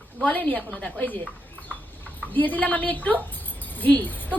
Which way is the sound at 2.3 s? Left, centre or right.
Left.